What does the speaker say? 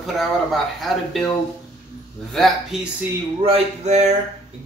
Put out about how to build that PC right there.